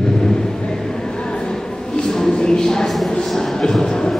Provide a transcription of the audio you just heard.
Esatto.